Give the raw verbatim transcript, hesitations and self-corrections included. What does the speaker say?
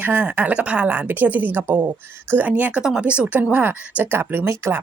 ห้าอ่ะแล้วก็พาหลานไปเที่ยวที่สิงคโปร์คืออันเนี้ยก็ต้องมาพิสูจน์กันว่าจะกลับหรือไม่กลับ